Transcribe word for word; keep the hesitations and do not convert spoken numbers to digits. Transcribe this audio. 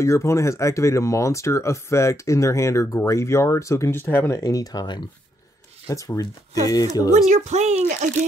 Your opponent has activated a monster effect in their hand or graveyard, so it can just happen at any time. That's ridiculous. When you're playing a game.